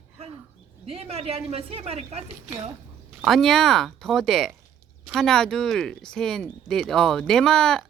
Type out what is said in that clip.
한 네 마리 아니면 세 마리 까줄게요. 아니야, 더 돼. 하나, 둘, 셋, 넷, 네 마.